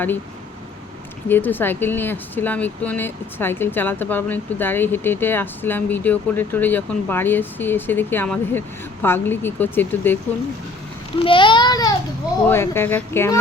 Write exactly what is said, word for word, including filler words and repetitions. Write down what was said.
বাড়ি। যেহেতু সাইকেল নিয়ে আসছিলাম, একটু মানে সাইকেল চালাতে পারবো না, একটু দাঁড়িয়ে হেঁটে হেঁটে আসছিলাম ভিডিও করে টোরে। যখন বাড়ি এসেছি, এসে দেখি আমাদের পাগলি কী করছে একটু দেখুন। ও একা একা কেমন।